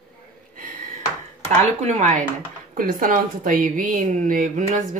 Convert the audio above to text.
تعالوا كلوا معانا، كل سنة وأنتم طيبين. بمناسبة.